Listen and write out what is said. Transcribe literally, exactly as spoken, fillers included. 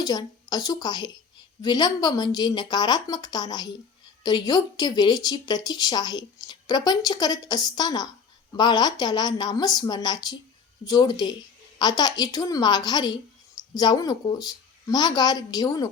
नियोजन अचूक आहे. विलंब म्हणजे नकारात्मकता नाही, तर योग्य वेळेची प्रतीक्षा आहे. प्रपंच करत असताना बाळा, त्याला नामस्मरणाची जोड दे. आता इथून माघारी जाऊ नकोस, माघार घेऊ नकोस.